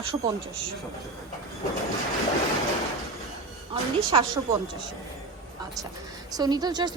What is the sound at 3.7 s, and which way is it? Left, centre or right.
Speech, centre.